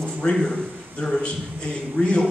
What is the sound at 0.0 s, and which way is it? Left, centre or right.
A man's voice, centre.